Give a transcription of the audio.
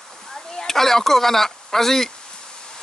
Allez, encore, Anna, vas-y.